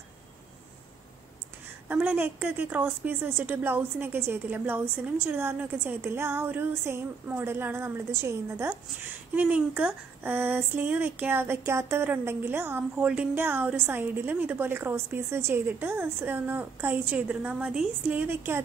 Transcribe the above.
നമ്മൾ നെക്കൊക്കെ cross piece വെച്ചിട്ട് ബ്ലൗസിനൊക്കെ ചെയ്തില്ലേ, ബ്ലൗസിനും ചുരിദാറിനൊക്കെ ചെയ്തില്ലേ, ആ ഒരു സെയിം മോഡലാണ് നമ്മളിത് ചെയ്യുന്നത്. ഇനി നിങ്ങൾക്ക് സ്ലീവ് വെക്കാത്തവരുണ്ടെങ്കിൽ ആം ഹോൾഡിന്റെ ആ ഒരു സൈഡിലും ഇതുപോലെ ക്രോസ് പീസ് ചെയ്തിട്ട് ഒന്ന് കൈ ചെയ്തിരുന്നാൽ മതി. സ്ലീവ്.